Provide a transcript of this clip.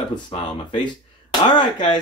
That puts a smile on my face. All right, guys.